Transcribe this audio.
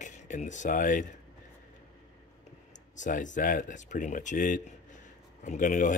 And the side. Besides that, that's pretty much it. I'm gonna go